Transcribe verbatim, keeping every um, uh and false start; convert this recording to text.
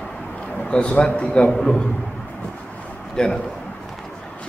Muka surat tiga puluh. Ya.